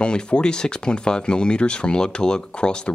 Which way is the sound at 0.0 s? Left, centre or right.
Left.